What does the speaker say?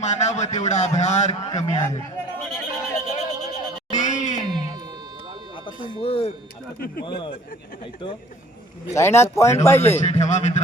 मानावं तेवढा आभार कमी आहे. साईनाथ, पॉइंट पाहिजे. लक्ष ठेवा मित्र.